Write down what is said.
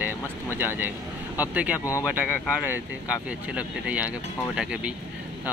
मस्त मज़ा आ जाएगा। अब तक क्या पौवा बटाका खा रहे थे, काफ़ी अच्छे लगते थे यहाँ के पौवा बटाके भी।